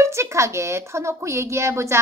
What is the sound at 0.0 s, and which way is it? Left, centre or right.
A child's voice, right.